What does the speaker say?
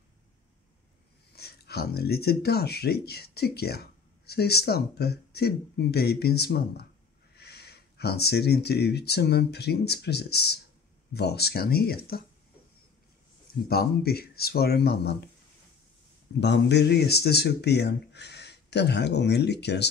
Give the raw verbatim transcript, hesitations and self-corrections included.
Han är lite darrig, tycker jag, säger Stampe till babyns mamma. Han ser inte ut som en prins precis. Vad ska han heta? Bambi, svarar mamman. Bambi reste sig upp igen. Den här gången lyckades.